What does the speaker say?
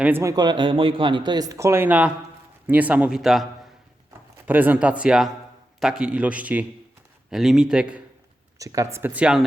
A więc moi kochani, to jest kolejna niesamowita prezentacja takiej ilości limitek czy kart specjalnych.